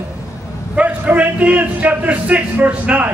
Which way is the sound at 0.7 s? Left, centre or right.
Centre.